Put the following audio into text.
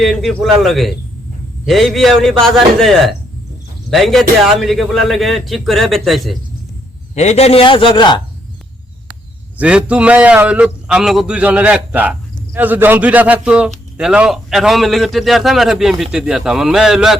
BNP পোলার লগে। এই বিয়ে উনি বাজারে যায় ব্যাংকে দিয়ে আমি লীগের পোলার লগে ঠিক করে বেতাইছে, এইটা নিয়ে ঝগড়া। যেহেতু মেয়া হইলো আপনাকে দুইজনের একটা, যদি এখন দুইটা থাকতো তাহলে এটা আওয়ামী লীগের দিয়ে আসতাম, এটা বিএনপি দিয়ে আসতাম। মেয়ে হইলো।